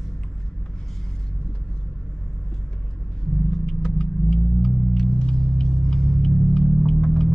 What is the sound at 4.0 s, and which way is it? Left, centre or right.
Rumble, centre.